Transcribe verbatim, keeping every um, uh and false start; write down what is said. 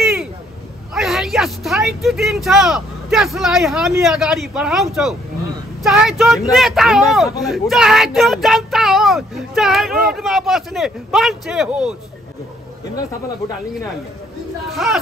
स्थायित्व दिन्छ त्यसलाई हामी अगाडि बढाउँछौँ। चाहे त्यो नेता होस्, चाहे त्यो जनता होस्, चाहे रोडमा बस्ने मान्छे होस्। हेमराज थापालाई भोट हाल्ने कि नहाल्ने? खास।